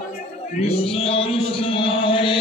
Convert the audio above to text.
Krishna Krishna Hare.